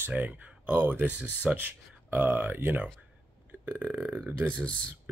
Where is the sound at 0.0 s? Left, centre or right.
Right.